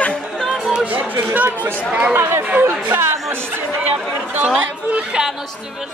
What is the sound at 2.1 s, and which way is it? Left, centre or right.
Speech, right.